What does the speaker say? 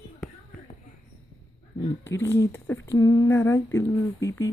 Kitty, that's everything that I do, baby.